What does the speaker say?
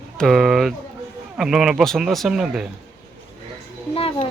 তো আপনার কোনো পছন্দ আছে আপনাদের? না ভাই।